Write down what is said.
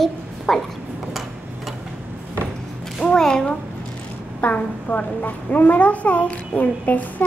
Polar. Luego vamos por la número 6 y empezamos.